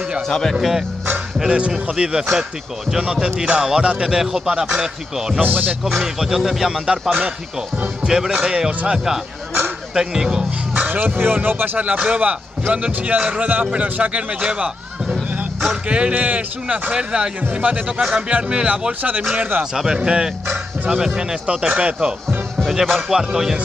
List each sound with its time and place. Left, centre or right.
0.5 s speech: centre
5.4 s speech: right
5.9 s speech: centre
7.1 s a man's voice: right
8.1 s speech: centre
10.9 s speech: right
11.8 s a man's voice: right
19.3 s speech: right
19.6 s speech: centre
22.6 s music: centre
23.1 s speech: centre